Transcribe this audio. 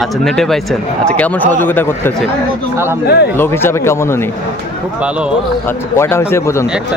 আচ্ছা, নেটে পাইছেন। আচ্ছা, কেমন সহযোগিতা করতেছে? লোক হিসাবে কেমন উনি? খুব ভালো। আচ্ছা, কয়টা হয়েছে এ পর্যন্ত?